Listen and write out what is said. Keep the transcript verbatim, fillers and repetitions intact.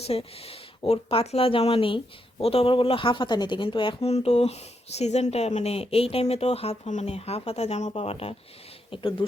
ওর পাতলা জামা নেই, ও তো আবার বললো হাফ হাতা নিতে, কিন্তু এখন তো সিজনটা মানে এই টাইমে তো হাফ মানে হাফ হাতা জামা পাওয়াটা একটু।